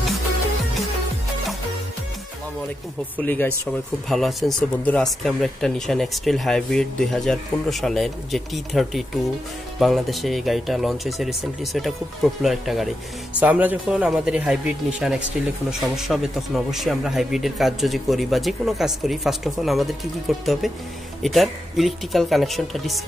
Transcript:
আসসালামু আলাইকুম, hopefully guys সবাই খুব ভালো আছেন। সো বন্ধুরা, আজকে আমরা একটা নিশান এক্সট্রেইল হাইব্রিড 2015 সালের যে T32 বাংলাদেশে এই গাড়িটা লঞ্চ হয়েছে রিসেন্টলি। সো এটা খুব পপুলার একটা গাড়ি। সো আমরা যখন আমাদের এই হাইব্রিড নিশান এক্সট্রেইলে কোনো সমস্যা হবে তখন অবশ্যই আমরা হাইব্রিডের কাজ যদি করি বা যে কোনো কাজ করি, first of all আমাদের কী কী করতে হবে, এটার ইলেকট্রিক্যাল কানেকশনটা।